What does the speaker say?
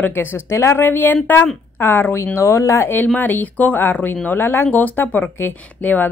Porque si usted la revienta, arruinó el marisco, arruinó la langosta, porque le va a